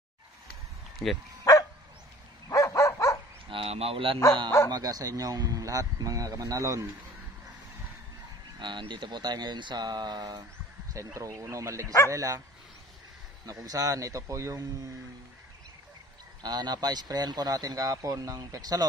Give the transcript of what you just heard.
Okay. Maulan na umaga sa inyong lahat, mga kamanalon. Andito po tayo ngayon sa Sentro 1 Mallig Isabela, na kung saan ito po yung napa-sprayan po natin kahapon ng Pexalon.